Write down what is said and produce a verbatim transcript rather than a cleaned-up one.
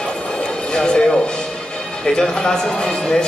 안녕하세요. 대전 하나시티즌의.